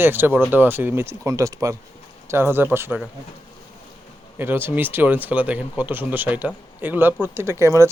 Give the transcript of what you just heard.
Extra border দেওয়া আছে, contrast পার, 4500 টাকা। এটা হচ্ছে মিষ্টি অরেঞ্জ কালার, দেখেন কত সুন্দর শাড়িটা। এগুলো প্রত্যেকটা ক্যামেরা।